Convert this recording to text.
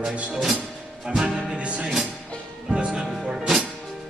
I stole. I might not be the same, but that's not important.